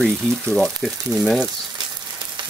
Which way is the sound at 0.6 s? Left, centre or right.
Centre.